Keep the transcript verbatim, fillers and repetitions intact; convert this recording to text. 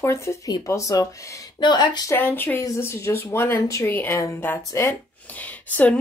Forth with people, so no extra entries. This is just one entry and that's it. So.